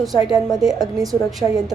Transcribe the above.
सोसायट्यांमध्ये अग्निसुरक्षा यंत्रणा.